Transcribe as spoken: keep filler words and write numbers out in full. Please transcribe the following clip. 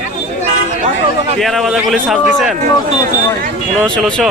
পেয়ারা বাজার বলে সার্চ দিছেন? পনেরো ষোলোশো।